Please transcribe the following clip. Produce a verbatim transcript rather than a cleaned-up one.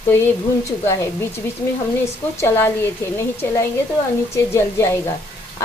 तो ये भून चुका है। बीच बीच में हमने इसको चला लिए थे, नहीं चलाएंगे तो नीचे जल जाएगा।